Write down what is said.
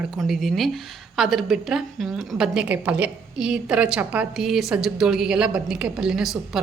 ಮಾಡ್ಕೊಂಡಿದ್ದೀನಿ. ಅದ್ರ ಬಿಟ್ಟರೆ ಬದನೆಕಾಯಿ ಪಲ್ಯ. ಈ ಥರ ಚಪಾತಿ ಸಜ್ಜಕದೊಳಗಿಗೆಲ್ಲ ಬದನೆಕಾಯಿ ಪಲ್ಯನೇ ಸೂಪರ್.